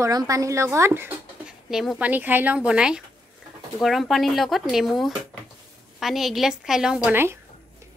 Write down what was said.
গৰম পানীৰ লগত নেমু পানী খাই লওঁ বনাই। গৰম পানীৰ লগত নেমু পানী এগিলাচ খাই লওঁ বনাই।